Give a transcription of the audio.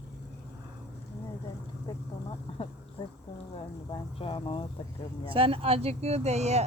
Neden pek ona taktığını ben şu an ona takığım ya. Sen acıkı diye.